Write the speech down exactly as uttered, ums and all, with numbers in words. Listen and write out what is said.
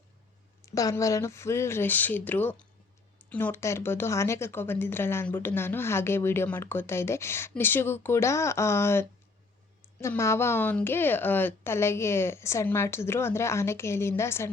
ಭಾನುವಾರನೂ full rush ಇದ್ದರು, ನೋಡ್ತಾ ಇರ್ಬೋದು. ಆನೆ ಕರ್ಕೊಬಂದಿದ್ರಲ್ಲ ಅಂದ್ಬಿಟ್ಟು ನಾನು ಹಾಗೆ ವೀಡಿಯೋ ಮಾಡ್ಕೋತಾ ಇದ್ದೆ. ನಿಶುಗೂ ಕೂಡ ನಮ್ಮ ಮಾವ ಅವನಿಗೆ ತಲೆಗೆ ಸಣ್ಣ ಮಾಡಿಸಿದ್ರು, ಅಂದರೆ ಆನೆ ಕೈಲಿಂದ ಸಣ್ಣ.